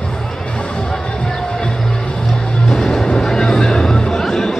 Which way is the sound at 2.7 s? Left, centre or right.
Centre.